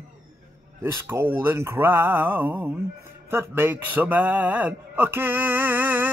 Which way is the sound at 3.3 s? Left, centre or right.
Right.